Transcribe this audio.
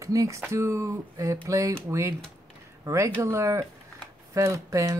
Techniques to play with regular felt pen.